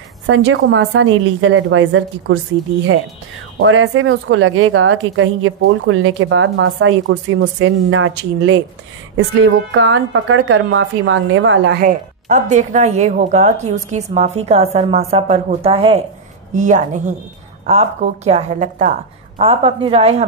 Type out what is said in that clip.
संजय को मासा ने लीगल एडवाइज़र की कुर्सी दी है और ऐसे में उसको लगेगा कि कहीं ये पोल खुलने के बाद मासा ये कुर्सी मुझसे ना छीन ले, इसलिए वो कान पकड़कर माफ़ी मांगने वाला है। अब देखना ये होगा कि उसकी इस माफ़ी का असर मासा पर होता है या नहीं। आपको क्या है लगता? आप अपनी राय।